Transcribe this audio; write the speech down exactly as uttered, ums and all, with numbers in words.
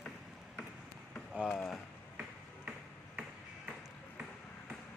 Ah.